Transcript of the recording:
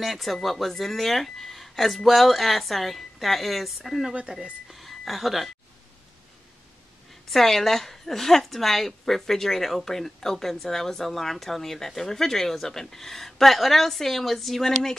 Of what was in there, as well as, sorry, that is, I don't know what that is. Hold on. Sorry, I left my refrigerator open, so that was the alarm telling me that the refrigerator was open. But what I was saying was you want to make